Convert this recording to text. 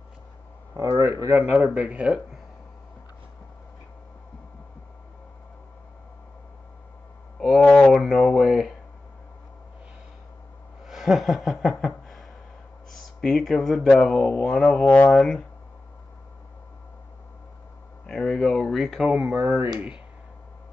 All right, we got another big hit. Oh, no way. Speak of the devil, 1 of 1. There we go, Rico Murray.